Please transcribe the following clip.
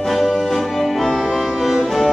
(no speech)